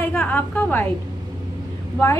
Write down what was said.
आएगा आपका वाइट।